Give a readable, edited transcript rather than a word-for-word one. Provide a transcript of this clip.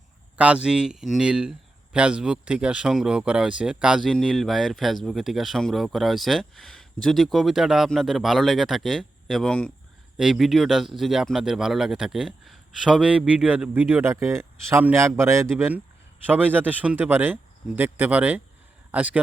কাজী নীল Facebook থেকে সংগ্রহ করা হয়েছে, কাজী নীল ভাইয়ের ফেসবুকে থেকে সংগ্রহ করা হয়েছে। যদি কবিতাটা আপনাদের ভালো লেগে থাকে এবং এই ভিডিওটা যদি আপনাদের ভালো লাগে থাকে, সবাই ভিডিওটাকে সামনে আগ বাড়াইয়ে দিবেন, সবাই যাতে শুনতে পারে, দেখতে পারে। আজকে।